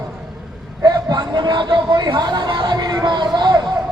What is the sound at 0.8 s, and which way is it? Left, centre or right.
Speech, right.